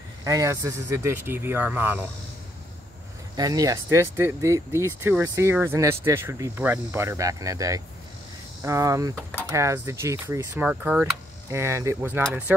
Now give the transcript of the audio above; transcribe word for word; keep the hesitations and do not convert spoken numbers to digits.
And yes, this is the Dish D V R model. And yes, this the, the, these two receivers and this dish would be bread and butter back in the day. Um, has the G three smart card, and it was not in service.